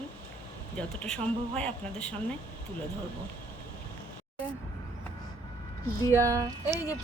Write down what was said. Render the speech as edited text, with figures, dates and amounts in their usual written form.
যতটা সম্ভব হয় আপনাদের সামনে তুলে ধরবো। দিয়া এই যে।